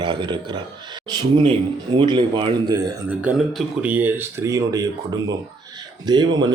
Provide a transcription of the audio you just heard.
இருக்கிறார். சூனேம் ஊரில் வாழ்ந்த அந்த கனத்துக்குரிய ஸ்திரீயினுடைய குடும்பம் தேவ